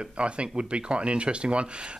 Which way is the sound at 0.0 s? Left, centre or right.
Right.